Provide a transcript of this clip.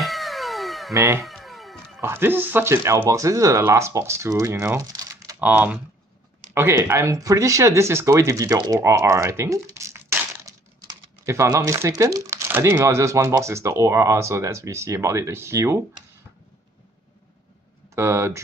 Meh. Oh, this is such an L box. This is the last box too, you know. Okay, I'm pretty sure this is going to be the ORR, I think. If I'm not mistaken. I think just one box is the ORR, so that's we see about it. The heal. The